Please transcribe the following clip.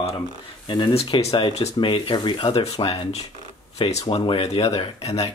Bottom. And in this case, I just made every other flange face one way or the other, and that